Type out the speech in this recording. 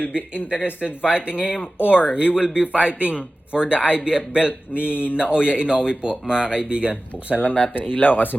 Will be interested fighting him or he will be fighting for the IBF belt ni Naoya Inoue po, mga kaibigan. Buksan lang natin ilaw kasi